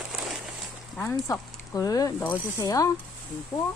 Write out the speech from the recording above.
난석을 넣어주세요. 그리고